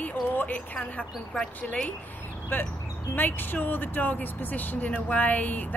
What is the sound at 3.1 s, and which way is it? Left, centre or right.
Speech, left.